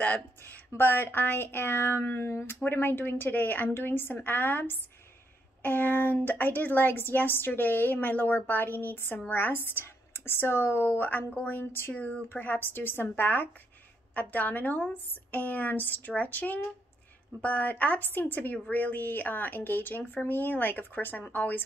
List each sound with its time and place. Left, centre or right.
0.0 s a woman's voice: left